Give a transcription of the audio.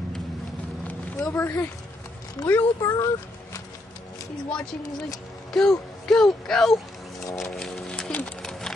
Wilbur. Wilbur. He's watching. He's like, go, go, go.